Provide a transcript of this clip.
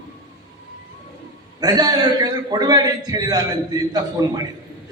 ರಜಾ ಏನಾದ್ರು ಕೇಳಿದ್ರೆ ಕೊಡಬೇಡಿ ಅಂತ ಹೇಳಿದಾರಂತೆ ಅಂತ ಫೋನ್ ಮಾಡಿದ್ರು.